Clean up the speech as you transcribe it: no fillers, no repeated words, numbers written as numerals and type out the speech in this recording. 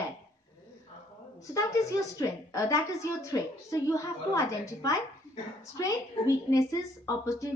So that is your strength, that is your threat. So you have to identify strength, weaknesses, opportunities.